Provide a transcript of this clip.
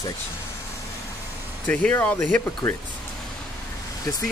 Section. To hear all the hypocrites, to see